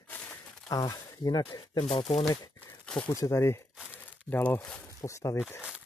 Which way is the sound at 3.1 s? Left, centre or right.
Left.